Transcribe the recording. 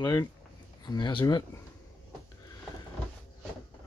Balloon on the Azimut.